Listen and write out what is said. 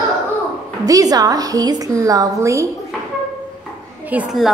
These are his lovely.